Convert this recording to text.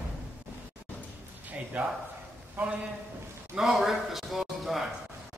Hey, Doc. Tony here? No, Rick, it's closing time.